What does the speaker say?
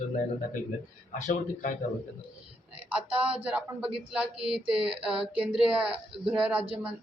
न्यायालयात दाखल केले, अशावरती काय कारवाई करणार? आता जर आपण बघितला की ते केंद्रीय गृहराज्य.